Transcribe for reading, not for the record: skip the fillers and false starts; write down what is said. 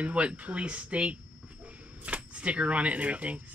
What police state sticker on it and everything.